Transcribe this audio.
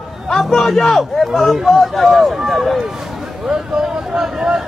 ¡Apoyo! ¡Apoyo!